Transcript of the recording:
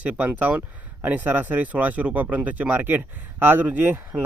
55 आणि सरासरी 1600 रुपयापर्यंतचे मार्केट आज रोजी.